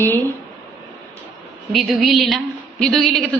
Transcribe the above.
दिदू गेली ना, दिदू गेली की.